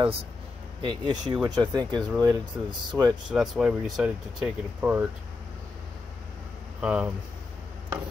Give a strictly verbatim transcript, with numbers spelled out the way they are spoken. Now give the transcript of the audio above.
Has a issue which I think is related to the switch, so that's why we decided to take it apart. Um,